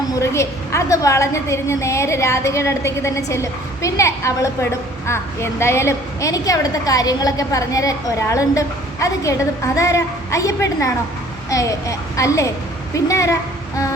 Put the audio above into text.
മുറുകി അത് വളഞ്ഞു തിരിഞ്ഞ് നേരെ രാധികയുടെ അടുത്തേക്ക് തന്നെ ചെല്ലും. പിന്നെ അവൾ പെടും. ആ എന്തായാലും എനിക്ക് അവിടുത്തെ കാര്യങ്ങളൊക്കെ പറഞ്ഞുതരാൻ ഒരാളുണ്ട്. അത് കേട്ടതും അതാരാ? അയ്യപ്പേട്ടനാണോ? അല്ലേ? പിന്നെ ആരാ?